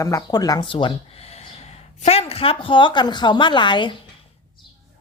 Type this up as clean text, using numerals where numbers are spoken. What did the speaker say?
ำหรับคนหลังสวน แฟนคลับขอกันเข้ามาหลาย